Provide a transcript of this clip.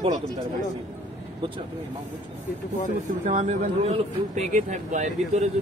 বলো তুমি তাহলে, বুঝছো তুমি? বুঝছো? বুঝছি, আমি তুমি হলো ফুল প্যাকে থাকবা, এর ভিতরে।